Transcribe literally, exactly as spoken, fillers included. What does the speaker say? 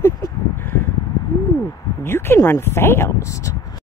Ooh, you can run fast.